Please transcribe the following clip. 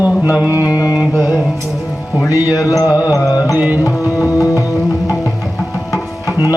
ನಂಬ ಉಳಿಯಲಾರೆನು.